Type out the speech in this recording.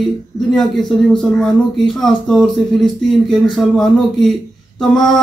दुनिया के सभी मुसलमानों की, ख़ास तौर से फ़िलिस्तीन के मुसलमानों की तमाम।